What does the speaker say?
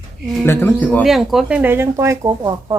แล้วแต่มันสิออก เลี้ยงกบจังใดจังปล่อยกบออกคอ